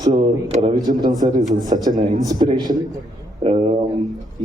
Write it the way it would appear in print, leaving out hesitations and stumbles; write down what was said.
So Ravichandran sir is such an inspiration.